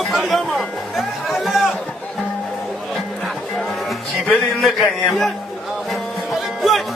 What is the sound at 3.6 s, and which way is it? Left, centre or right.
Music, centre.